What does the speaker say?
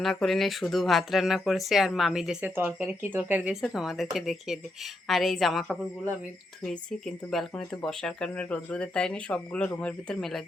রান্না করে নিয়ে শুধু ভাত রান্না করেছি, আর মামি দিয়েছে তরকারি। কি তরকারি দিয়েছে তোমাদেরকে দেখিয়ে দিই। আর এই জামা কাপড়গুলো আমি ধুয়েছি, কিন্তু ব্যালকনিতে বসার কারণে রোদ রোদে তাই নিয়ে সবগুলো রুমের ভিতর মেলে।